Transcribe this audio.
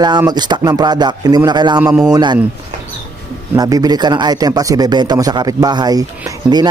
Kailangan mag-stock ng product, hindi mo na kailangan mamuhunan. Nabibili ka ng item pas ibebenta mo sa kapitbahay. Hindi na.